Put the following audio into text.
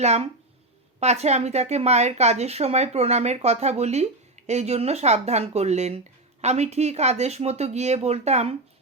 পাছে আমি তাকে মায়ের কাজের সময় প্রণামের কথা বলি, এই জন্য সাবধান করলেন। আমি ঠিক আদেশ মতো গিয়ে বলতাম।